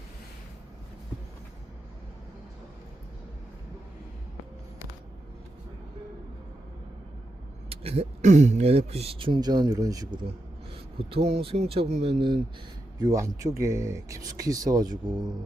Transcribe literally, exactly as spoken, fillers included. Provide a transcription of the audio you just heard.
엔에프씨 충전 이런 식으로. 보통 승용차 보면은 요 안쪽에 깊숙이 있어 가지고.